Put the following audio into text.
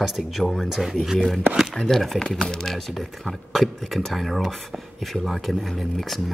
Plastic joins over here, and that effectively allows you to kind of clip the container off, if you like, and then mix and